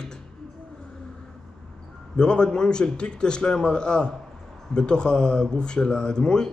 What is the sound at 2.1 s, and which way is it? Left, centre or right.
Speech, centre.